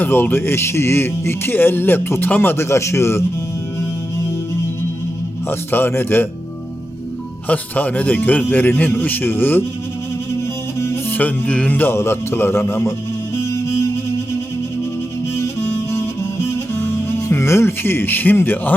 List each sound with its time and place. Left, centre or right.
0.0 s speech: left
5.5 s speech: left
7.4 s speech: centre
10.8 s music: left
11.2 s speech: centre; by 12.9 s left
15.4 s music: left